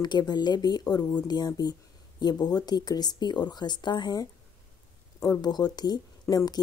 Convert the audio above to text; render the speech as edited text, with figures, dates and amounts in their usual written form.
के भल्ले भी और बूंदियाँ भी। ये बहुत ही क्रिस्पी और खस्ता हैं और बहुत ही नमकीन।